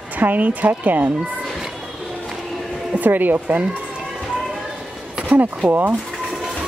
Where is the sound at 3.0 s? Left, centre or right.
Right.